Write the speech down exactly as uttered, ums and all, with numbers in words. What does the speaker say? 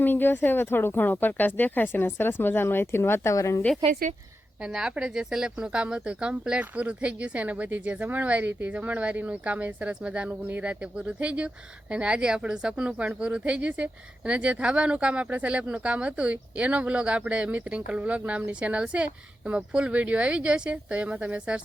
ગયો છે, હવે થોડું ઘણો પ્રકાશ દેખાય છે ને સરસ મજાનું અહીંથી વાતાવરણ દેખાય છે. અને આપણે જે સ્લેબનું કામ હતું કમ્પ્લેટ પૂરું થઈ ગયું છે અને બધી જે જમણવારી હતી, જમણવારીનું કામ એ સરસ મજાનું નિરાતે પૂરું થઈ ગયું અને આજે આપણું સપનું પણ પૂરું થઈ ગયું છે. અને જે ધાબાનું કામ, આપણે સ્લેબનું કામ હતું, એનો વ્લોગ આપણે મિત રિંકલ વ્લોગ નામની ચેનલ છે, એમાં ફૂલ વિડીયો આવી ગયો છે, તો એમાં તમે સર્ચ.